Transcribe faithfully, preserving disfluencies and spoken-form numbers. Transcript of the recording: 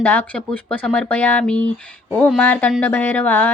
पुष्प समर्पयामि. ॐ मार्तण्डभैरवाय.